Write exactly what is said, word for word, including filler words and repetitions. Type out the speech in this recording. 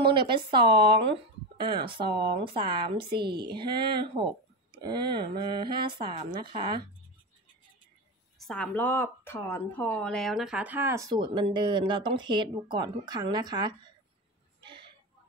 บวกหนึ่งเป็นสองอ่าสองสามสี่ห้าหกอ่ามาห้าสามนะคะ สามรอบถอนพอแล้วนะคะถ้าสูตรมันเดินเราต้องเทสดูก่อนทุกครั้งนะคะ